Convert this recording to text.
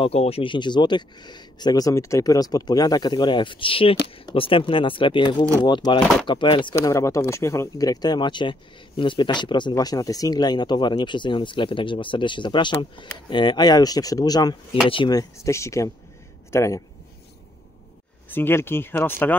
Około 80 zł. Z tego co mi tutaj Pyros podpowiada, kategoria F3, dostępne na sklepie www.odpalaj.pl z kodem rabatowym śmiechol YT macie minus 15% właśnie na te single i na towar nieprzeceniony w sklepie, także Was serdecznie zapraszam. A ja już nie przedłużam i lecimy z teścikiem w terenie. Singielki rozstawione.